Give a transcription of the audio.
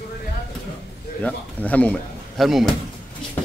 Yeah, and the head movement. Head movement.